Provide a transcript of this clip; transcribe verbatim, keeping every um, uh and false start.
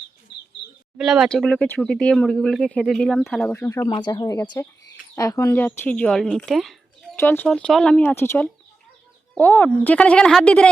বেলা বাচ্চাগুলোকে ছুটি দিয়ে মুরগিগুলোকে খেতে দিলাম, থালা বাসন সব মাজা হয়ে গেছে। এখন যাচ্ছি জল নিতে। চল চল চল, আমি আছি, চল। ও যেখানে সেখানে হাত দিতে।